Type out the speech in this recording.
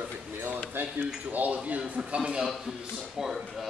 Terrific meal, and thank you to all of you for coming out to support.